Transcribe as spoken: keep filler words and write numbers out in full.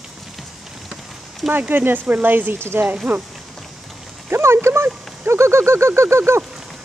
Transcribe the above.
My goodness, we're lazy today, huh? Come on, come on. Go, go, go, go, go, go, go, go.